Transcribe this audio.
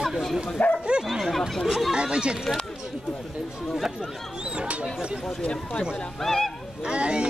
Allez, Brigitte. Allez.